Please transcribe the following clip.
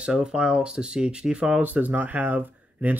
ISO files to CHD files does not have an